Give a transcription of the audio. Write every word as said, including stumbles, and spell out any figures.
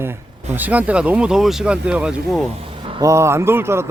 어, 시간대가 너무 더울 시간대여가지고 와, 안 더울 줄 알았다.